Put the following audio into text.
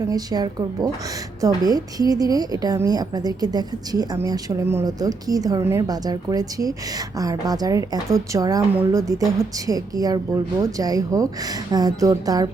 সঙ্গে শেয়ার করব। তবে ধীরে ধীরে এটা আমি আপনাদেরকে দেখাচ্ছি আমি আসলে মূলত কী ধরনের বাজার করেছি। আর বাজারের এত চড়া মূল্য দিতে হচ্ছে কি আর বলবো। যাই হোক, তো তার।